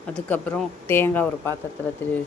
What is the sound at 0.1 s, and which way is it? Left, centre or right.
Speech, centre.